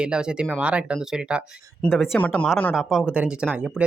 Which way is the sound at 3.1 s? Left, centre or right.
Centre.